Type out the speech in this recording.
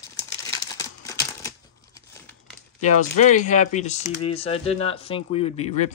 Yeah, I was very happy to see these. I did not think we would be ripping.